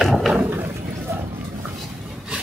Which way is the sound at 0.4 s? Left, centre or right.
Right.